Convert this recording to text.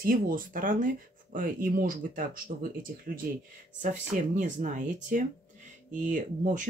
С его стороны, и может быть так, что вы этих людей совсем не знаете, и вообще.